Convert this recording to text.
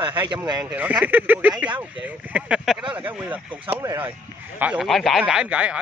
200 ngàn thì nó khác với cô gái giá 1 triệu. Cái đó là cái quy luật cuộc sống này rồi. Hỏi anh Khải, anh Khải, anh Khải.